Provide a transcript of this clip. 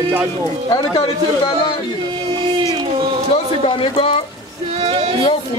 Ẹnikẹ́ni tí ń bẹ láàyè tí ó sì gbà mí gbọ́ yóò kú.